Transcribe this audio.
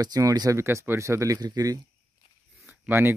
पश्चिम ओडिशा विकास परिषद लिखिकिरी बानी।